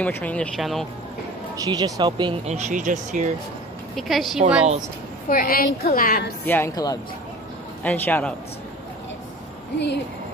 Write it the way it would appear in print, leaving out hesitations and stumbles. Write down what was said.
Much running this channel. She's just helping and she's just here because she wants for and collabs. Yeah, and collabs. And shout outs. Yes.